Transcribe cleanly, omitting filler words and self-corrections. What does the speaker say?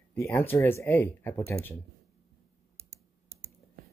The answer is A, hypotension.